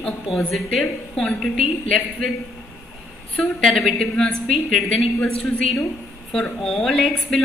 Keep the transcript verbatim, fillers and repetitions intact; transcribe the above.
A positive quantity left with. So derivative must be greater than equals to zero for all x belonging.